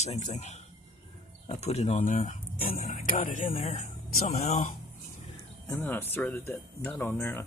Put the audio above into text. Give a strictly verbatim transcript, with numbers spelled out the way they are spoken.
Same thing. I put it on there, and then I got it in there somehow. And then I threaded that nut on there, and I